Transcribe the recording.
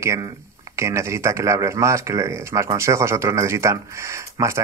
Quien necesita que le hables más, que le des más consejos, otros necesitan más.